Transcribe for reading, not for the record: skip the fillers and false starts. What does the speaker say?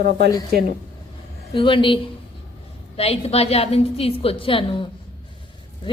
రూపాయలు ఇచ్చాను. ఇదిగోండి, రైతు బజార్ నుంచి తీసుకొచ్చాను.